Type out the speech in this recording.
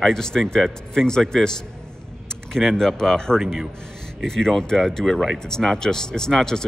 I just think that things like this can end up hurting you if you don't do it right. It's not just a